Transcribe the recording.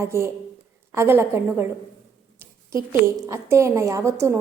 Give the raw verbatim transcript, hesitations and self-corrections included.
ಹಾಗೆ ಅಗಲ ಕಣ್ಣುಗಳು. ಕಿಟ್ಟಿ ಅತ್ತೆಯನ್ನು ಯಾವತ್ತೂ.